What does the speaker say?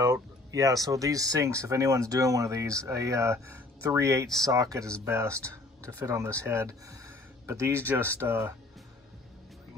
Yeah, so these sinks, if anyone's doing one of these, a 3/8 socket is best to fit on this head. But these just,